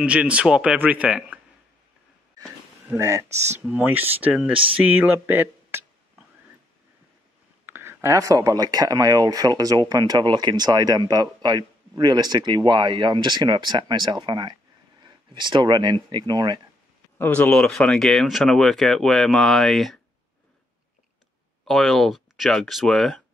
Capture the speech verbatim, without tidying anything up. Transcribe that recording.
Engine swap everything. Let's moisten the seal a bit. I have thought about like cutting my old filters open to have a look inside them, but I realistically, why? I'm just going to upset myself, aren't I? If it's still running, ignore it. That was a lot of fun and games trying to work out where my oil jugs were.